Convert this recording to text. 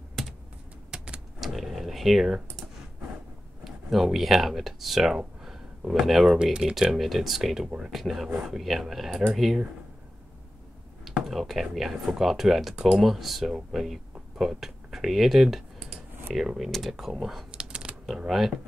And here, oh, we have it. So whenever we get to emit, it's going to work. Now we have an adder here. Okay, I forgot to add the comma. So when you put created, here we need a comma. All right.